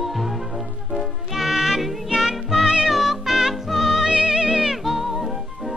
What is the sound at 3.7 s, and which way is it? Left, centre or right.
Music, centre.